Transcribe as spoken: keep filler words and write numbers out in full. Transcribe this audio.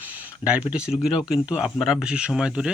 Diabetes রুগীরাও কিন্তু আপনারা বেশি সময় ধরে।